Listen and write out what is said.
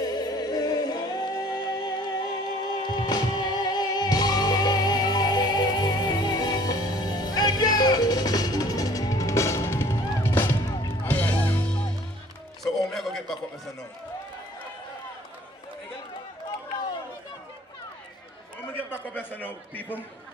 Thank you. All right. So, oh, me I go get back up there now. I'm gonna get back up there now, people.